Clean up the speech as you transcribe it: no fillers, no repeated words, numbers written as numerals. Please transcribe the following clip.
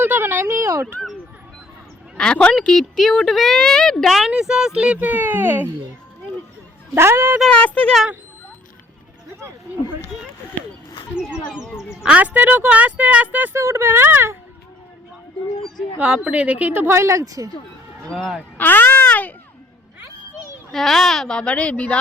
বলতে হবে না, এমনি ওঠ। এখন কিট্টি উঠবে ডাইনোসর স্লিপে। দাঁড়া দাঁড়া দাঁড়া, আসতে যা, আস্তে রোকো, আস্তে আস্তে আস্তে উঠবে। হ্যাঁ, বাপরে, দেখেই তো ভয় লাগছে। আয়। হ্যাঁ বাবারে, বিরাট।